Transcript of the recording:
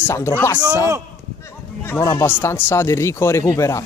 Sandro passa, non abbastanza, D'Enrico recupera.